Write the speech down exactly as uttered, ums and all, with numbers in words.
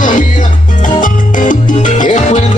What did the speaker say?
Mía. Después.